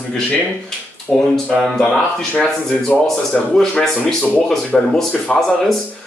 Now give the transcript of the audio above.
Geschehen. Und danach die Schmerzen sehen so aus, dass der Ruheschmerz noch nicht so hoch ist wie bei einem Muskelfaserriss.